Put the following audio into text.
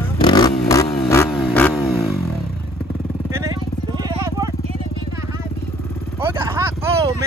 And the headlights work? Oh, it got hot. Oh, man.